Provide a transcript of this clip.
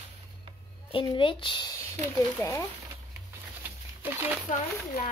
In which it is there, which we found.